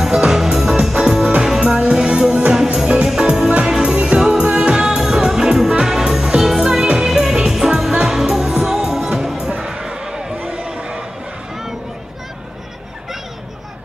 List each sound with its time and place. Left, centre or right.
0.0 s music: centre
4.2 s music: centre
4.8 s music: centre
9.6 s a sound: centre